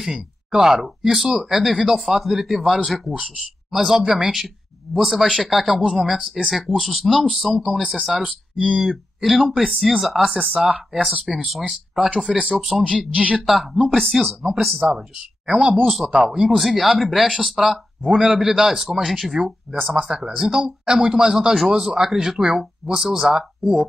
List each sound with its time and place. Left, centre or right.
0.5 s speech: centre
13.1 s a woman's voice: right
13.8 s speech: centre
15.0 s speech: centre